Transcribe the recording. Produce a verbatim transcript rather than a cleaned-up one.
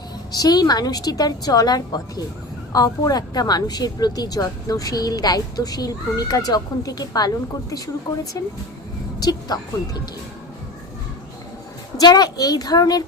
সেই মানুষটি তার চলার পথে অপর একটা মানুষের প্রতি যত্নশীল, দায়িত্বশীল ভূমিকা যখন থেকে পালন করতে শুরু করেছেন, ঠিক তখন থেকে। যারা এই ধরনের।